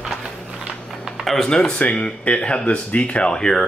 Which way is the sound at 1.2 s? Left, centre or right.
Centre.